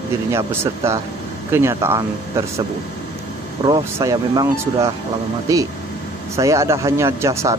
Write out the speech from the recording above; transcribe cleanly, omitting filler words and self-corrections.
Dirinya beserta kenyataan tersebut. Roh saya memang sudah lama mati. Saya ada hanya jasad.